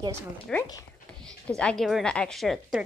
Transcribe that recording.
Get some of a drink, because I give her an extra 30.